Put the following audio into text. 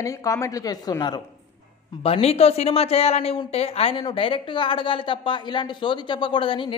అని కామెంట్లు చేస్తున్నారు. బన్నీతో సినిమా చేయాలని ఉంటే ఆయనను డైరెక్ట్గా అడగాలి తప్ప ఇలాంటి సోది చెప్పకూడదని.